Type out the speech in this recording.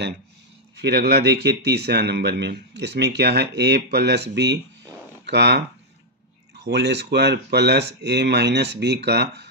फिर अगला देखिए तीसरा नंबर में, इसमें क्या है, ए प्लस बी का whole square plus a minus b का।